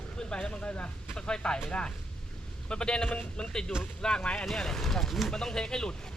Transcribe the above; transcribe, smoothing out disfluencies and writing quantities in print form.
ขึ้นไปแล้วมันก็จะค่อยๆไต่ไปได้ มันประเด็นนะมันติดอยู่รากไม้อันเนี้ยแหละ มันต้องเทคให้หลุด